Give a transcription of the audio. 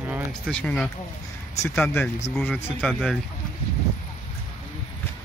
No, jesteśmy na Cytadeli, wzgórze Cytadeli.